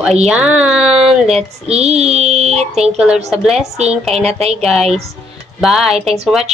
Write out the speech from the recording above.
Ayan, let's eat. Thank you, Lord, sa blessing. Kain na tayo, guys. Bye. Thanks for watching.